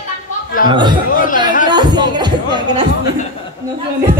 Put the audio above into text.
Gracias, gracias, gracias. No sé dónde.